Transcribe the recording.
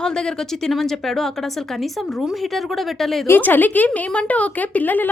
Hall దగ్గరకు వచ్చి తినమని చెప్పాడు. అక్కడ అసలు కనీసం రూమ్ హీటర్ కూడా పెట్టలేదు. ఈ చలికి మేమంటే ఓకే, పిల్లలు ఎలా